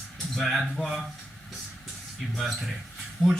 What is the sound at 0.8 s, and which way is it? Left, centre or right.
Speech, right.